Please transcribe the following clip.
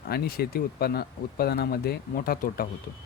आणि शेती उत्पादनामध्ये मोठा तोटा होतो.